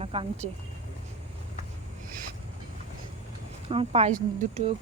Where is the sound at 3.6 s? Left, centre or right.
Centre.